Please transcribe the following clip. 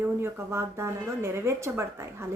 దేవుని యొక్క వాగ్దానంలో నెరవేర్చబడతాయి.